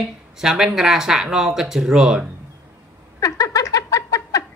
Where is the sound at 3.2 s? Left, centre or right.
Left.